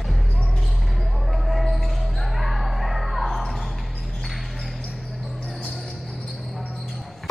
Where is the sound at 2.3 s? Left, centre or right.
Centre.